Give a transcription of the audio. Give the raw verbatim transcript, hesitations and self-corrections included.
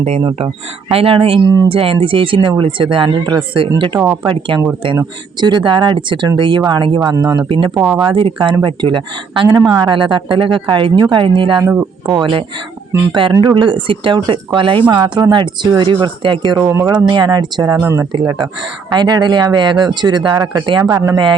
ഉണ്ടായിരുന്നു കേട്ടോ. അതിലാണ് ജയന്തി ചേച്ചി എന്നെ വിളിച്ചത്. എന്റെ ഡ്രസ്സ്, എന്റെ ടോപ്പ് അടിക്കാൻ കൊടുത്തായിരുന്നു, ചുരിദാർ അടിച്ചിട്ടുണ്ട്, ഈ വേണമെങ്കിൽ വന്നോന്ന്. പിന്നെ പോവാതിരിക്കാനും പറ്റൂല. അങ്ങനെ മാറാല തട്ടലൊക്കെ കഴിഞ്ഞു കഴിഞ്ഞില്ലാന്ന് പോലെ പെരന്റെ ഉള്ളിൽ സിറ്റ് ഔട്ട് കൊലായി മാത്രം ഒന്ന് അടിച്ചു ഒരു വൃത്തിയാക്കി. റൂമുകളൊന്നും ഞാൻ അടിച്ചു വരാൻ നിന്നിട്ടില്ല കേട്ടോ. അതിന്റെ ഇടയിൽ ഞാൻ വേഗം ചുരിദാറൊക്കെ ഇട്ട് ഞാൻ പറഞ്ഞു.